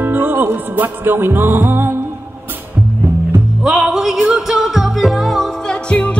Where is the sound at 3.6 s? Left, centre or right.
Centre.